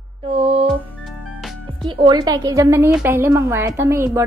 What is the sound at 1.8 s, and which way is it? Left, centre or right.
A woman's voice, centre.